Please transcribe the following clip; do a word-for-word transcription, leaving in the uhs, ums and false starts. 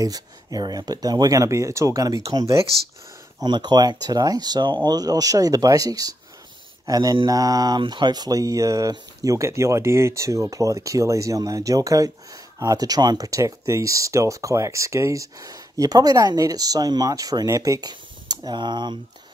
Area. But uh, we're going to be, it's all going to be convex on the kayak today. So I'll, I'll show you the basics, and then um, hopefully uh, you'll get the idea to apply the KeelEazy on the gel coat uh, to try and protect these Stealth kayak skis. You probably don't need it so much for an Epic. Um,